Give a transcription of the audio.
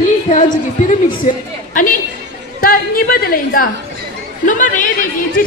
ཁྱེད་རང་ཚོ་གི་པི་ར་མིཌ་བཟོས། ཨ་ནི་ད་གཉིས་པ་དེ་ལ་ཡིན་ད། སློབ་མ་རེ་རེ་གིས་རྩིས་